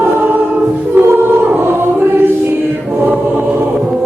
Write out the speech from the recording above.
Во вышніх Богу.